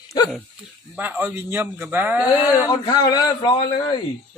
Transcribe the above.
บ้า ឲ្យវាញឹមក៏បាន អនข้าวเลย ปลอเลย